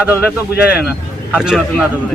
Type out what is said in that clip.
ধরলে তো বোঝা যায় না, হাতে নাতে না ধরলে।